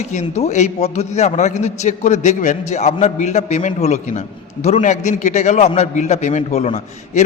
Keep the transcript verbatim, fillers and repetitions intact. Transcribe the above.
কিন্তু এই পদ্ধতিতে আপনারা কিন্তু চেক করে দেখবেন যে আপনার বিলটা পেমেন্ট হলো কি না। ধরুন একদিন কেটে গেল, আপনার বিলটা পেমেন্ট হলো না। এর।